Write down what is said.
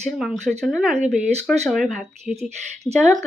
মাংসের জন্য না আজকে বেশ করে সবাই ভাত খেয়েছি। যাই হোক।